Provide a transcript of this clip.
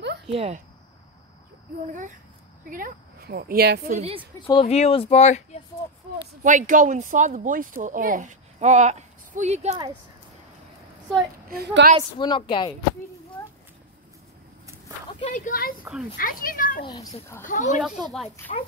Yeah. You wanna go? Check it out. Well, yeah, for the viewers, bro. Yeah, for Wait, go inside the boys' toilet. Oh, yeah. Alright. It's for you guys. So, guys, we're not gay. Okay, guys. As you know, oh, there's a car. Lights.